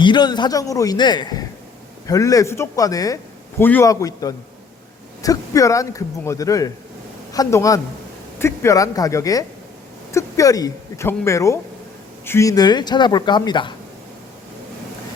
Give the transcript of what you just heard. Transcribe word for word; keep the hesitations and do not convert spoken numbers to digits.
이런 사정으로 인해 별내 수족관에 보유하고 있던 특별한 금붕어들을 한동안 특별한 가격에 특별히 경매로 주인을 찾아볼까 합니다.